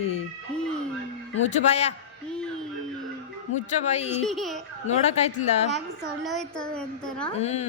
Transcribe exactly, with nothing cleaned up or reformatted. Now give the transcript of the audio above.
ಮುಚ್ಚು ಬಾಯ, ಮುಚ್ಚ ಬಾಯಿ, ನೋಡಕ್ಕಾಯ್ತಿಲ್ಲ. ಯಾಕೆ ಸೊಳ್ಳೆ ಹೋಯ್ತವೆ ಅಂತಾರ? ಹ್ಮ್.